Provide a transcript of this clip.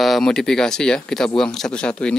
Modifikasi ya, kita buang satu-satu ini.